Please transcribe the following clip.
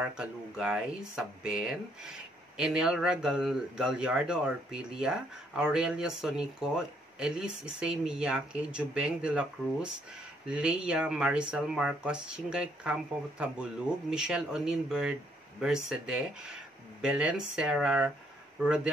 Calugay, Saben, Enelra Gallardo Orpilia, Aurelia Sonico, Elise Isay Miyake, Jubeng de la Cruz, Leia Maricel Marcos, Chingay Campo Tabulug, Michelle Onin Bersede, Belen Serra, Rodel.